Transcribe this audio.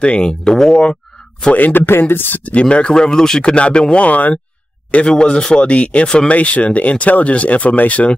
thing. The war for independence, the American Revolution could not have been won if it wasn't for the information, the intelligence information.